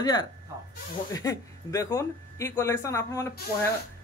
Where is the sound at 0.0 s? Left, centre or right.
Centre.